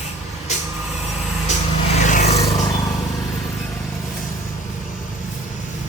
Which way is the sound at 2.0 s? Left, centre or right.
Centre.